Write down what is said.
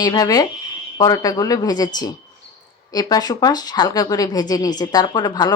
এইভাবে পরোটাগুলো ভেজেছি, এপাশ ওপাশ হালকা করে ভেজে নিয়েছি। তারপরে ভালো।